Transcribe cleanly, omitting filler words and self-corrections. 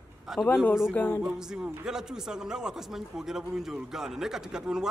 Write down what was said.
Oba n'Oluganda. Bwe buzibu ngenda kyusanga nawe wakasimanyi kwogera bulungi Oluganda, naye kati ono.